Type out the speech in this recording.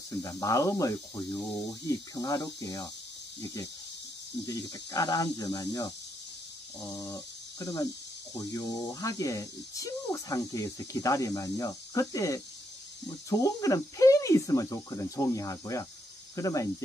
마음을 고요히 평화롭게요. 이렇게 이제 이렇게 깔아앉으면요. 그러면 고요하게 침묵 상태에서 기다리면요. 그때 뭐 좋은 거는 펜이 있으면 좋거든, 종이하고요. 그러면 이제.